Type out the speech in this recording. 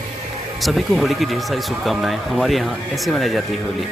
सभी को होली की ढेर सारी शुभकामनाएं। हमारे यहाँ ऐसे मनाई जाती है होली।